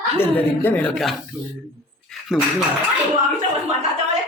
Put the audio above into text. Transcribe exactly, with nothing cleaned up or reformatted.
ഇതെന്താ ഇതിന്റെ മേലൊക്കെ നൂല്.